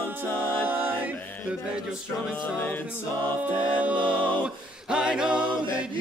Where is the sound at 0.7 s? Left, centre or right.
Right.